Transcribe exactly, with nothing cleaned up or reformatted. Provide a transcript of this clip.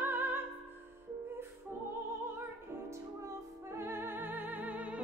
Before it will fade.